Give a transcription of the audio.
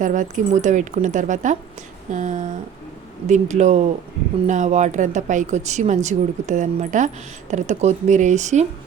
తర్వాతకి మూత పెట్టుకున్న తర్వాత దీంట్లో ఉన్న వాటర్ అంతా పైకి వచ్చి మంచిగా ఉడుకుతుంది అనమాట. తర్వాత కొత్తిమీర వేసి.